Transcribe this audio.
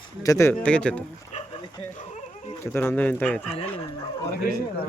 ಚತು ತೆಗೆ, ಚತು ಚತು ನಂದು ನಿಂತಾಗೈತೆ.